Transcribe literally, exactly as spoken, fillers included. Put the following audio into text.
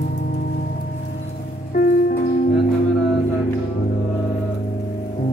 Lihat kamera, satu, dua.